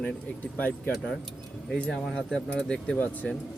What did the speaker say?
একটি পাইপ কাটার। এই যে আমার হাতে আপনারা দেখতে পাচ্ছেন।